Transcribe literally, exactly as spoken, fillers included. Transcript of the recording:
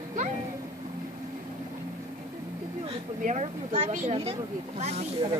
Qué beautiful. Mira ahora como todo va quedando rojito. Papi.